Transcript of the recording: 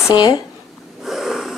See it?